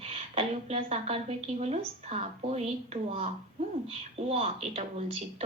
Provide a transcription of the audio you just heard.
তাহলে ও প্লাস আকার হয়ে কি হলো? স্থাপয়িত্বা। ওয়া এটা বলছি।